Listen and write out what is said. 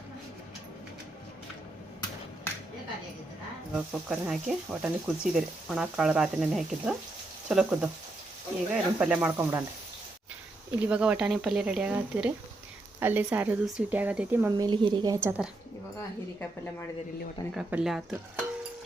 ಇವಾಗ ಕುಕ್ಕರ್ನ ಹಾಕಿ ಒಟಾಣಿ ಕುದಿಸಿದೆ ರೀ. ಒಣ ಕಾಳು ರಾತ್ರಿ ನೆನೆ ಹಾಕಿದ್ದು ಚಲೋ ಕುದ್ದು. ಈಗ ಇದನ್ನು ಪಲ್ಯ ಮಾಡ್ಕೊಂಬಿಡೋಣ. ಇಲ್ಲಿ ಇವಾಗ ವಟಾಣಿ ಪಲ್ಯ ರೆಡಿ ಆಗತ್ತೀರಿ. ಅಲ್ಲಿ ಸಾರದು ಸ್ವೀಟಿ ಆಗತೈತಿ. ಮಮ್ಮಿ ಇಲ್ಲಿ ಹೀರಿಕಾಯಿ ಹೆಚ್ಚತ್ತಾರ. ಇವಾಗ ಹೀರಿಕಾಯಿ ಪಲ್ಯ ಮಾಡಿದೆ ರೀ. ಇಲ್ಲಿ ವಟಾಣಿಕಾಯಿ ಪಲ್ಯ ಆಯ್ತು.